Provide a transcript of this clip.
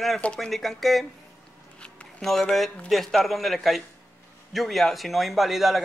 El foco indican que no debe de estar donde le cae lluvia, si no invalida la